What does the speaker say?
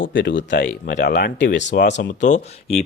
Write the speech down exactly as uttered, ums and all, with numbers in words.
పెరుగుతాయి. మరి అలాంటి విశ్వాసంతో ఈ.